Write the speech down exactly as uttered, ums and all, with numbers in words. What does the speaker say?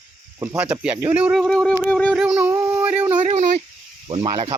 คุณพ่อจะเปียกเร็วเร็วเร็วเร็วเร็วเร็วเร็วเร็วหน่อยเร็วหน่อยเร็วหน่อยฝนมาแล้วครับ